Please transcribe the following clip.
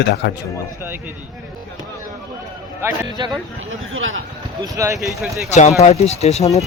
দেখার জন্য। চাম্পাহাটি স্টেশনের।